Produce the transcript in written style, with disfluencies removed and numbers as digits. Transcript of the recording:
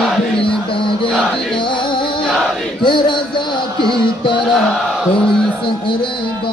बागे जिना के रजा की तरह कोई सहरे।